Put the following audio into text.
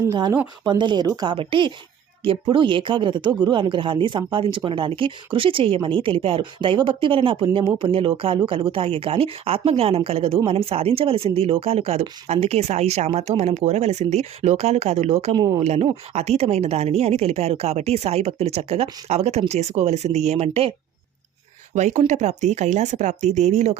విధంగానూ పొందలేరు. కాబట్టి ఎప్పుడూ ఏకాగ్రతతో గురు అనుగ్రహాన్ని సంపాదించుకొనడానికి కృషి చేయమని తెలిపారు. దైవభక్తి వలన పుణ్యము, పుణ్యలోకాలు కలుగుతాయే గాని ఆత్మజ్ఞానం కలగదు. మనం సాధించవలసింది లోకాలు కాదు. అందుకే సాయి శ్యామతో మనం కోరవలసింది లోకాలు కాదు, లోకములను అతీతమైన దానిని అని తెలిపారు. కాబట్టి సాయి భక్తులు చక్కగా అవగతం చేసుకోవలసింది ఏమంటే వైకుంఠ ప్రాప్తి, కైలాస ప్రాప్తి, దేవీలోక.